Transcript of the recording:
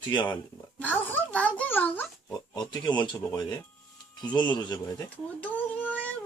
어떻게 먹어, 먹어, 먹어. 어떻게 먼저 먹어야 돼? 두 손으로 집어야 돼? 도동을.